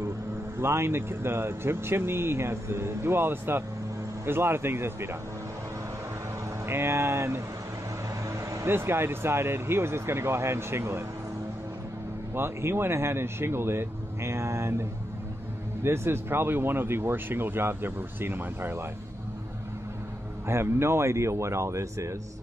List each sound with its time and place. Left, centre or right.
0.6 s speech: right
6.6 s speech: right
8.3 s vehicle: right
8.6 s speech: right
12.4 s speech: right
20.4 s speech: right